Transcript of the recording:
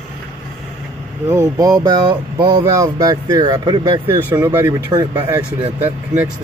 The little ball valve back there. I put it back there so nobody would turn it by accident. That connects the